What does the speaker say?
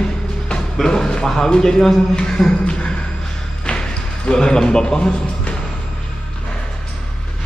Berapa? Paha gue jadi langsung. Gue lembab banget.